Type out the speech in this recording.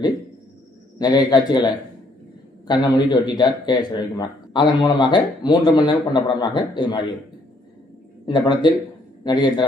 நிறைய காட்சிகளை கண்ணை மூடிட்டு வெட்டிட்டார் கே.எஸ். ரவிக்குமார். அதன் மூலமாக 3 மணி நேரம் கொண்ட படமாக இது மாறியது. இந்த படத்தில் நடிகர்.